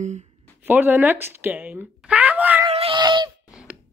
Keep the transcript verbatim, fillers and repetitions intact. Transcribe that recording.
For the next game, I wanna leave!